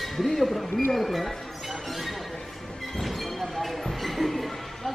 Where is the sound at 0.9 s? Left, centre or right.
Centre.